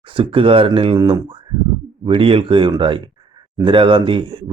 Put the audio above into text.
സിഖുകാരനിൽ നിന്നും വെടിയേൽക്കുകയുണ്ടായി. ഇന്ദിരാഗാന്ധി.